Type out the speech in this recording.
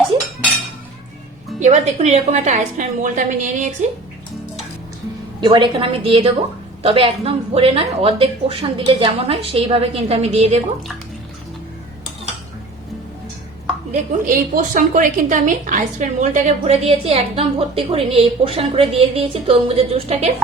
এবার দেখুন এরকম একটা আইসক্রিমের মোল্ড আমি নিয়ে নিয়েছি। এবার এখানে আমি দিয়ে দেবো, তবে একদম ভরে নয়, অর্ধেক পোর্শন দিলে যেমন হয় সেইভাবে কিন্তু আমি দিয়ে দেবো। দেখুন এই পোর্শন করে কিন্তু আমি আইসক্রিমের মোলটাকে ভরে দিয়েছি, একদম ভর্তি করিনি, এই পোর্শন করে দিয়ে দিয়েছি তরমুজের জুসটাকে।